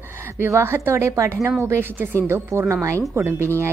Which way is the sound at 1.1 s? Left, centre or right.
Right.